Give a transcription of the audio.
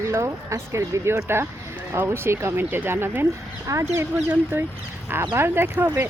লাগলো আজকের ভিডিওটা অবশ্যই কমেন্টে জানাবেন। আজ এই পর্যন্তই, আবার দেখা হবে।